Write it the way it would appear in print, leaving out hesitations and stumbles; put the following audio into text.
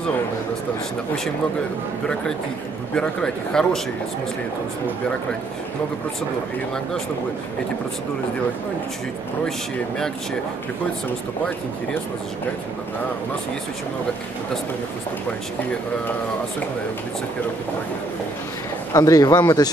Достаточно. Очень много бюрократии, хорошей в смысле этого слова бюрократии, много процедур. И иногда, чтобы эти процедуры сделать, ну, чуть-чуть проще, мягче, приходится выступать интересно, зажигательно. Да. У нас есть очень много достойных выступающих, и особенно в лице первых руководителей. Андрей, вам это